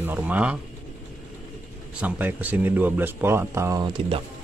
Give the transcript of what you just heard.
Normal sampai ke sini 12 volt atau tidak.